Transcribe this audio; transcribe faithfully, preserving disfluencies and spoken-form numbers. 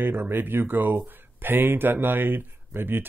or maybe you go paint at night, maybe you